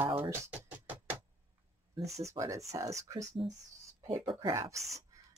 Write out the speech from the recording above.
Flowers. This is what it says, Christmas Papercrafts.